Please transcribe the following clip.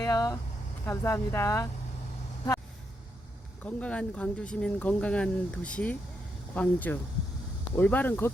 감사합니다. 건강한 광주 시민, 건강한 도시 광주. 올바른